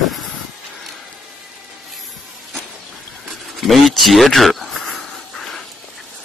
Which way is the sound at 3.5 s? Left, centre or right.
Centre.